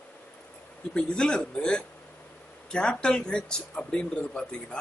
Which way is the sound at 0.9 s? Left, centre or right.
Centre.